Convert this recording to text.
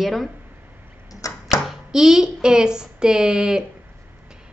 Y.